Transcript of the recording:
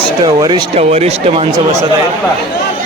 वरिष्ठ वरिष्ठ वरिष्ठ माणसं बसत आहेत.